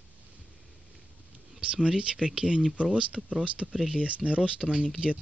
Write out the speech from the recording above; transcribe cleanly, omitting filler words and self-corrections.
Посмотрите, какие они просто-просто прелестные. Ростом они где-то.